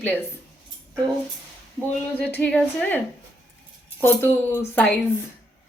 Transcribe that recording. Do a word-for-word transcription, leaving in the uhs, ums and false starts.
Place. তো বললো যে ঠিক আছে, কত সাইজ?